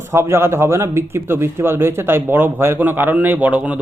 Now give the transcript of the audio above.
সব জায়গাতে হবে না, বিক্ষিপ্ত বৃষ্টিপাত রয়েছে, তাই বড় ভয়ের কোনো কারণ নেই, বড় কোনো।